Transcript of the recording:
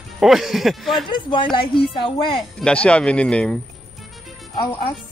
For this one, like he's aware. Does she have any name? I'll ask.